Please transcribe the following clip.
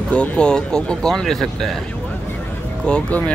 Cocoa cocoa कौन ले सकता है? कोको।